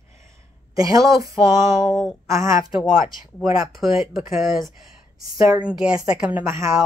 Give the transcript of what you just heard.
The Hello Fall, I have to watch what I put because certain guests that come to my house.